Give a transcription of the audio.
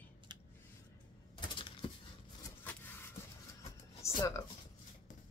So.